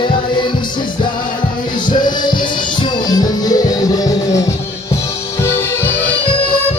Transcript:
A jemu się zdaje, że jest w siódmym niebie.